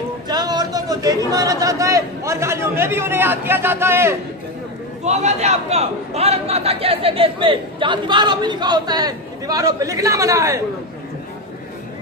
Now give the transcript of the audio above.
जहाँ औरतों को देवी माना जाता है और गालियों में भी उन्हें याद किया जाता है। स्वागत है आपका भारत माता के ऐसे देश में जहाँ दीवारों पे लिखा होता है कि दीवारों पे लिखना मना है।